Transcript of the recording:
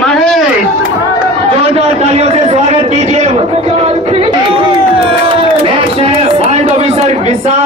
महेश, जोरदार तालियों से स्वागत कीजिए। नेक्स्ट है वारंट ऑफिसर विशाल।